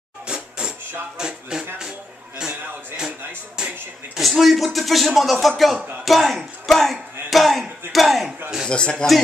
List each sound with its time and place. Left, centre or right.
0.3 s music: centre
3.5 s music: centre
4.2 s speech: centre
8.6 s speech: centre